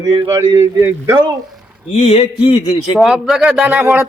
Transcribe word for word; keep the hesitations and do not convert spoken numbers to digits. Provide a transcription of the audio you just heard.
বাড়ি দিয়ে দাও। কি এ কি জিনিস এ কি? সব জায়গায় দানা পড়া।